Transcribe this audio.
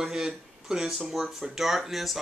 Go ahead, put in some work for darkness.